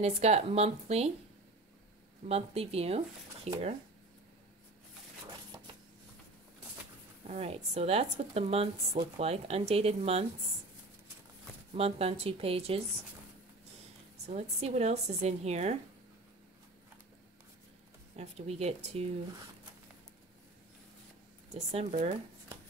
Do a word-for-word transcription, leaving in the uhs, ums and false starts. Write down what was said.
And it's got monthly, monthly view here. All right, so that's what the months look like. Undated months, month on two pages. So let's see what else is in here after we get to December.